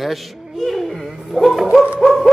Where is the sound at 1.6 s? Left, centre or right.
Centre.